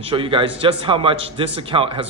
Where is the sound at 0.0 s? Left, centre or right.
Centre.